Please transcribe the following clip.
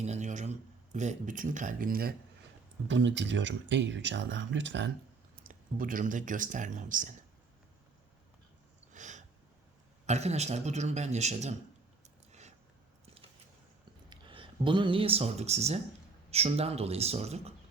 İnanıyorum ve bütün kalbimle bunu diliyorum. Ey Yüce Allah'ım, lütfen bu durumda göster mucizeni. Arkadaşlar, bu durum ben yaşadım. Bunu niye sorduk size? Şundan dolayı sorduk.